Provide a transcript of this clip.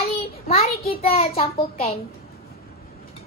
Mari kita campurkan.